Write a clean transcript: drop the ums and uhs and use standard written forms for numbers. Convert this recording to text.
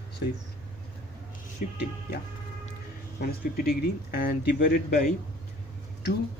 Sorry, 50, yeah, minus 50 degree, and divided by 2.